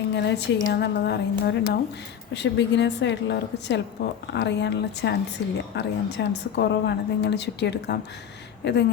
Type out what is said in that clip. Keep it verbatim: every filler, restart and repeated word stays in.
എങ്ങനെ ചെയ്യാന്നുള്ളത് അറിയുന്നവരുണ്ടാവും. പക്ഷേ ബിഗിനേഴ്സ് ആയിട്ടുള്ളവർക്ക് ചിലപ്പോൾ അറിയാനുള്ള ചാൻസ് ഇല്ല, അറിയാൻ ചാൻസ് കുറവാണ്. ഇതെങ്ങനെ ചുറ്റിയെടുക്കാം, ഇതെങ്ങനെ.